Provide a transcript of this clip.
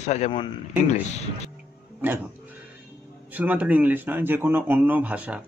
যেমন ইংলিশ। দেখো, শুধুমাত্র ইংলিশ নয়, যে কোনো অন্য ভাষা।